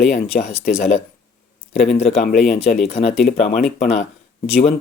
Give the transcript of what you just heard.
यांच्या हस्ते झालं. रवींद्र कांबळे यांच्या लेखनातील प्रामाणिकपणा, जिवंत.